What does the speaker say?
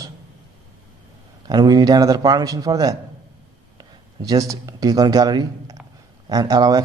And we need another permission for that. Just click on gallery and allow.